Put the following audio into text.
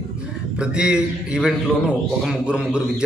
ప్రతి ఈవెంట్లోనూ ఒక ముగ్గురు ముగ్గురు.